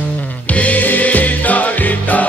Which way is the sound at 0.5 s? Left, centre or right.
Left.